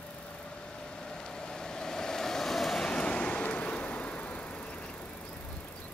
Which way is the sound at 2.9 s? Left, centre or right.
Left.